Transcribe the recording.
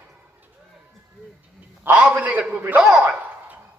আওয়ামী লীগের টুপি নয়।